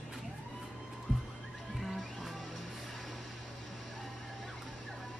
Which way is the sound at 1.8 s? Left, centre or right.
Centre.